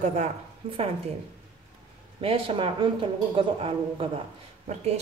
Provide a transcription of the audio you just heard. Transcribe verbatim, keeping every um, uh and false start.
Gadaa, ma fahanteen? Meesha maacuunta lagu gado aa lagu gadaa marka.